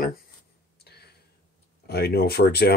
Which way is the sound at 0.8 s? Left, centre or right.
Left.